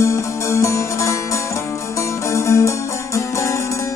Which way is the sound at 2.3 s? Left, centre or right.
Left.